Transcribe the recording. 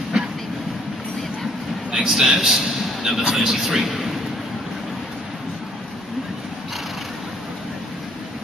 Next out, number 33.